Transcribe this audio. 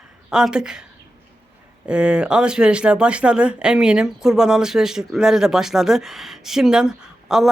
Artık alışverişler başladı. Eminim kurban alışverişleri de başladı. Şimdiden Allah